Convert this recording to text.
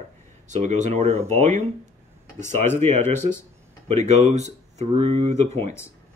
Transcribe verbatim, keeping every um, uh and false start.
So it goes in order of volume, the size of the addresses, but it goes through the points.